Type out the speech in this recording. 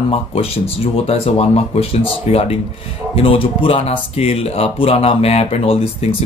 Mark questions जो होता है, sir, one mark questions regarding जो पुराना स्केल, पुराना map and all this things.